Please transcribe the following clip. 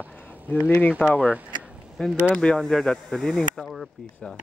The Leaning Tower. And then beyond there, that's the Leaning Tower of Pisa.